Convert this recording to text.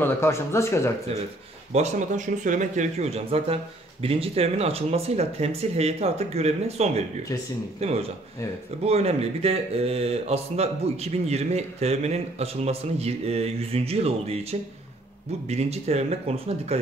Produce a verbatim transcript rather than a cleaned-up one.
Karşımıza çıkacaktır. Evet. Başlamadan şunu söylemek gerekiyor hocam. Zaten birinci T B M M'nin açılmasıyla temsil heyeti artık görevine son veriliyor. Kesinlikle. Değil mi hocam? Evet. Bu önemli. Bir de e, aslında bu iki bin yirmi T B M M'nin açılmasının yüzüncü yılı olduğu için bu birinci T B M M konusuna dikkat